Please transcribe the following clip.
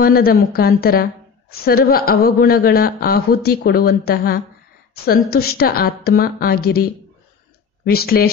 ಮುಖಾಂತರ ಸರ್ವ ಅವಗುಣಗಳ ಆಹುತಿ ಕೊಡುವಂತಹ ಸಂತುಷ್ಟ ಆತ್ಮ ಆಗಿರಿ. ವಿಶ್ಲೇಷಣೆ.